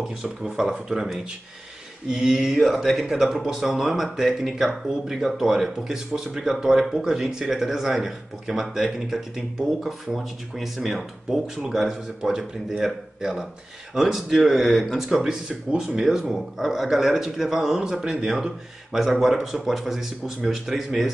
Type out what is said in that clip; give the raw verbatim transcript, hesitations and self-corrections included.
Pouquinho sobre o que eu vou falar futuramente. E a técnica da proporção não é uma técnica obrigatória, porque se fosse obrigatória, pouca gente seria até designer, porque é uma técnica que tem pouca fonte de conhecimento, poucos lugares você pode aprender ela. Antes de, antes que eu abrisse esse curso mesmo, a, a galera tinha que levar anos aprendendo, mas agora a pessoa pode fazer esse curso meu de três meses.